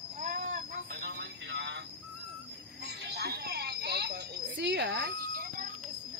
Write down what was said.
思陽。